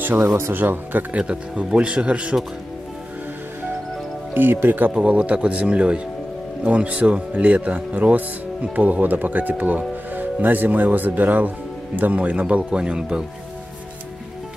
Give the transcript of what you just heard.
Сначала его сажал, как этот, в больший горшок и прикапывал вот так вот землей. Он все лето рос, полгода, пока тепло. На зиму его забирал домой, на балконе он был.